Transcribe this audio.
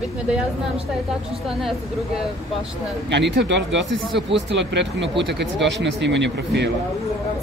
Bitno je da ja znam šta je tačno, šta ne, za druge baš ne. Anita, dosta si se opustila od prethodnog puta kad si došla na snimanje profila.